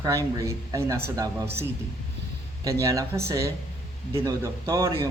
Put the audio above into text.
Crime rate ay nasa Davao City. Kanya lang kasi, dinodoktor yung